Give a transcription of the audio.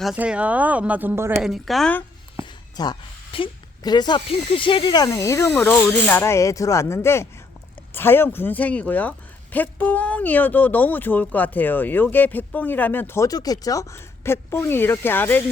가세요. 엄마 돈 벌어야 하니까. 자, 그래서 핑크쉘이라는 이름으로 우리나라에 들어왔는데 자연 군생이고요. 백봉이어도 너무 좋을 것 같아요. 요게 백봉이라면 더 좋겠죠? 백봉이 이렇게 아래.